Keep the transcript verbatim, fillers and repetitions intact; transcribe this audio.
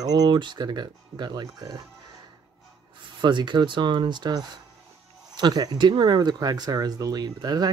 Old. She's got, got, got like the fuzzy coats on and stuff. Okay, I didn't remember the Quagsire as the lead, but that is